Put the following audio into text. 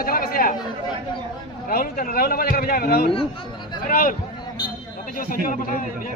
ᱪᱟᱞᱟᱜ ᱢᱮᱥᱮ᱾ ᱨᱟᱦᱩᱞ, ᱨᱟᱦᱩᱞ ᱟᱢᱟᱜ ᱡᱟᱭᱜᱟ ᱨᱮ ᱵᱷᱮᱡᱟᱭ ᱢᱮ, ᱨᱟᱦᱩᱞ᱾ ᱨᱟᱦᱩᱞ᱾ ᱱᱚᱛᱮ ᱡᱚ ᱥᱚᱧᱡᱚᱭ ᱚᱱᱟ ᱯᱟᱥᱴᱟ ᱵᱷᱮᱡᱟᱭ᱾